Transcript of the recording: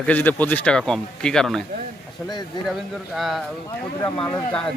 কেজিতে 25 টাকা কম, কি কারণে? আসলে জিরাবিন্দুর প্রতিটা মালের।